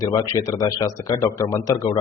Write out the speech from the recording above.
ಕ್ಷೇತ್ರದ ಶಾಸಕ ಡಾ ಮಂತರ್ಗೌಡ.